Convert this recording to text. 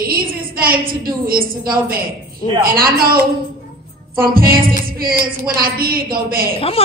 The easiest thing to do is to go back. Yeah. And I know from past experience when I did go back.